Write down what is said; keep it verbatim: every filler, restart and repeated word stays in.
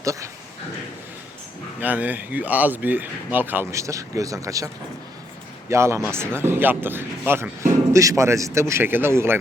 Yani az bir mal kalmıştır gözden kaçan. Yağlamasını yaptık. Bakın dış parazit de bu şekilde uygulayın.